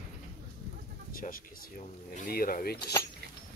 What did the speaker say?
Чашки съемные. Лира, видишь?